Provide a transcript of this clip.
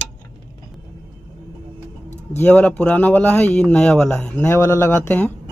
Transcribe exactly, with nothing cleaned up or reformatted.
ये वाला पुराना वाला है, ये नया वाला है। नया वाला लगाते हैं।